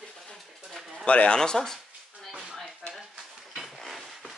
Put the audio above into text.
Var är han någonstans? Han är inom iPaden.